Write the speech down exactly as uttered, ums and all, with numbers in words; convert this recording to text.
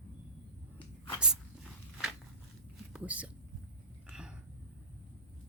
Psst. Puso.